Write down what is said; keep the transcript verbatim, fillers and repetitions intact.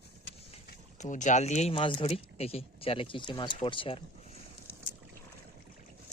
তো জাল দিয়েই মাছ ধরি, দেখি জালে কি কি মাছ পড়ছে আর।